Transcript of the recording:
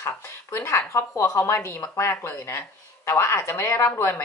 ค่ะ พื้นฐานครอบครัวเขามาดีมากๆเลยนะ แต่ว่าอาจจะไม่ได้ร่ำรวยหมาย